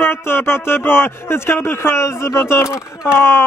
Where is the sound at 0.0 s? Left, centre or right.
Left.